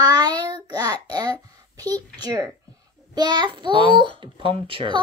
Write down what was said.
I got a picture. Before Puncture.